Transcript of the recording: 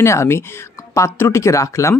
আমি পাত্রটিকে রাখলাম।